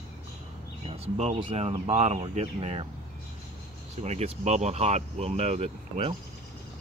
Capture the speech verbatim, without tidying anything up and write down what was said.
Got some bubbles down on the bottom. We're getting there. So when it gets bubbling hot, we'll know that, well,